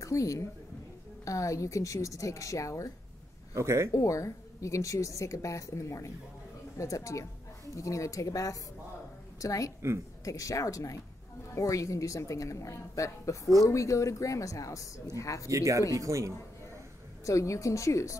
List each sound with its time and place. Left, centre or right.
0.0 s a woman's voice: left
3.5 s speech: right
3.9 s a woman's voice: left
15.5 s speech: right
17.2 s a woman's voice: left